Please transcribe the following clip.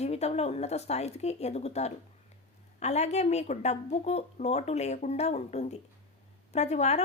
జీవితంలో ఉన్నత స్థాయికి ఎదుగుతారు. అలాగే మీకు డబ్బుకు లోటు లేకుండా ఉంటుంది. ప్రతి వారం.